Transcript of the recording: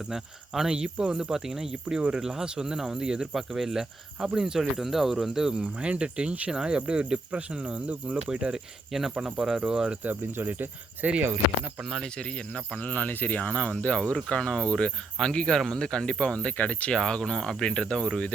இருந்தேன். ஆனால் இப்போ வந்து பார்த்தீங்கன்னா இப்படி ஒரு லாஸ் வந்து நான் வந்து எதிர்பார்க்கவே இல்லை அப்படின்னு சொல்லிட்டு வந்து அவர் வந்து மைண்டு டென்ஷனாகி அப்படியே டிப்ரெஷன் வந்து உள்ளே போயிட்டார். என்ன பண்ண போகிறாரோ அடுத்து அப்படின்னு சொல்லிட்டு. சரி, அவர் என்ன பண்ணாலும் சரி என்ன பண்ணலனாலும் சரி, ஆனால் வந்து அவருக்கான ஒரு அங்கீகாரம் வந்து கண்டிப்பாக வந்து கிடைச்சே ஆகணும் அப்படின்றது தான் ஒரு இது.